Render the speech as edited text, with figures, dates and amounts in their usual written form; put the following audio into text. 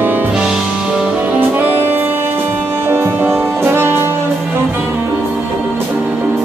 (no speech)